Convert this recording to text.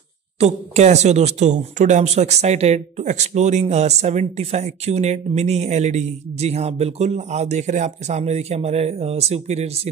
तो कैसे हो दोस्तों, today I am so excited to exploring 75 QNet mini LED। जी हाँ बिल्कुल, आप देख रहे हैं आपके सामने देखिए हमारे सुपीरियर।